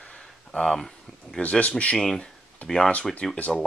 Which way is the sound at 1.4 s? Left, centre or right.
Left.